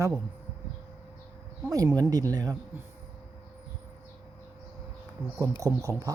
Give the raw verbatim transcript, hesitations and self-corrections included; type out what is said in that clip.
ครับผม ไม่เหมือนดินเลยครับ ดูความคมของพระ